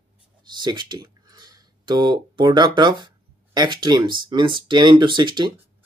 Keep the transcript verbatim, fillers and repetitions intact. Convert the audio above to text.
sixty. तो product of extremes means ten into sixty.